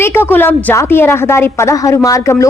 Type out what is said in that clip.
శ్రీకాకుళం జాతీయ రహదారి 16 మార్గంలో.